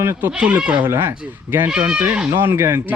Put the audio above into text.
তথ্য উল্লেখ করা হলো, হ্যাঁ, guarantee non guarantee.